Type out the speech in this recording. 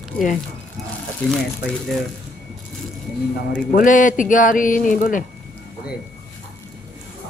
Ya. Ha, tapi ni expired dia. Ini 6 hari bulan. Boleh 3 hari ni boleh. Ha, boleh.